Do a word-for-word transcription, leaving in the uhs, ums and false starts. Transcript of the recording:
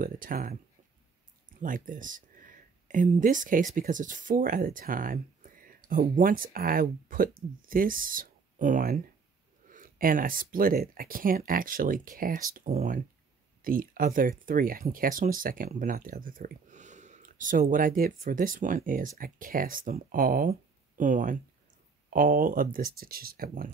At a time, like this. In this case, because it's four at a time, uh, once I put this on and I split it, I can't actually cast on the other three. I can cast on the second one, but not the other three. So what I did for this one is I cast them all on all of the stitches at one